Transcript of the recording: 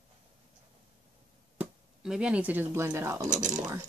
Maybe I need to just blend it out a little bit more.